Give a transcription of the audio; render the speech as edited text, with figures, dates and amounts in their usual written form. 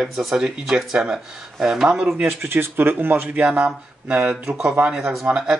W zasadzie i gdzie chcemy. Mamy również przycisk, który umożliwia nam drukowanie tak zwane.